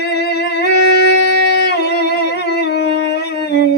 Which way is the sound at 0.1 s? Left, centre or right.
Left.